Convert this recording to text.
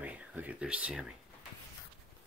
Look at there's Sammy.